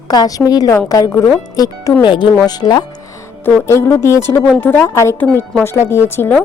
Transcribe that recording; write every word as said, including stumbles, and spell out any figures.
কাশ্মীরি লঙ্কার গুঁড়ো, একটু ম্যাগি মশলা, তো এগুলো দিয়েছিল বন্ধুরা। আর একটু মিট মশলা দিয়েছিল।